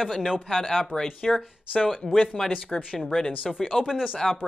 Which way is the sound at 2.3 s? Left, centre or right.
Centre.